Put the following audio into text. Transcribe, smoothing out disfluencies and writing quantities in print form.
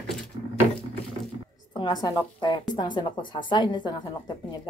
Setengah sendok teh sasa, ini setengah sendok teh penyedap.